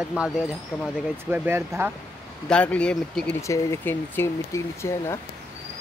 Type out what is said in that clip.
मार देगा, झटका मार देगा। इसके बाद बेड था डाल के लिए मिट्टी के नीचे, देखिए नीचे मिट्टी के नीचे है ना।